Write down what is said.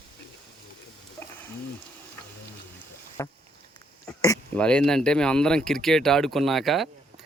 ఇవాళ ఏంటంటే మేము అందరం క్రికెట్ ఆడుకున్నాక.